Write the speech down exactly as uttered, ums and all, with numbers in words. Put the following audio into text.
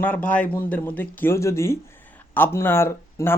আপনার ভাই বোনদের মধ্যে কেউ যদি আপনার নাম।